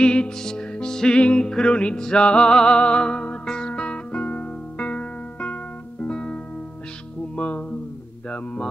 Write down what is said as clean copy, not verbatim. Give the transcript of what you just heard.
Sincronitzats. Escuma de mar.